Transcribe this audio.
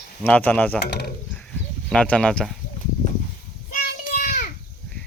नाचा नाचा नाचा नाचा.